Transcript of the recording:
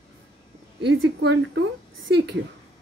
Is equal to CQ.